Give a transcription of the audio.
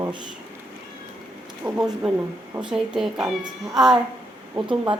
বস। ও বসবে না, ও সেইতে কাঁদছে। আয়, প্রথম।